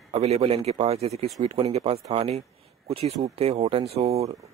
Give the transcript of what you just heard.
Available है इनके पास, जैसे कि स्वीट कॉर्न इनके पास था नहीं, कुछ ही सूप थे, हॉट एंड सोर।